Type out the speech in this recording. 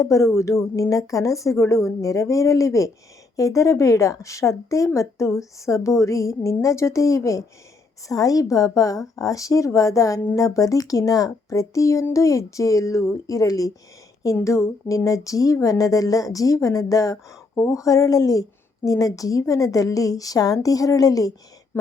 ಬರುವುದು. ನಿನ್ನ ಕನಸುಗಳು ನೆರವೇರಲಿವೆ. ಹೆದರಬೇಡ. ಶ್ರದ್ಧೆ ಮತ್ತು ಸಬೂರಿ ನಿನ್ನ ಜೊತೆ ಇವೆ. ಸಾಯಿಬಾಬಾ ಆಶೀರ್ವಾದ ನಿನ್ನ ಬದುಕಿನ ಪ್ರತಿಯೊಂದು ಹೆಜ್ಜೆಯಲ್ಲೂ ಇರಲಿ. ಇಂದು ನಿನ್ನ ಜೀವನದ ಹೂ ಅರಳಲಿ. ನಿನ್ನ ಜೀವನದಲ್ಲಿ ಶಾಂತಿ ಅರಳಲಿ.